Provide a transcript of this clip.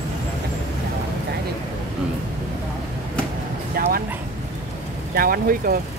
Chào anh cái đi. Ừ. Chào anh. Chào anh Huy Cường.